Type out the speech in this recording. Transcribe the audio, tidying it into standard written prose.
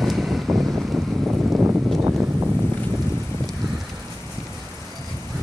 (no speech)